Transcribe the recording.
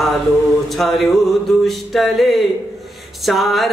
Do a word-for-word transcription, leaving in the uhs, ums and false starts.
कालो छर्यो दुष्टले। सारा।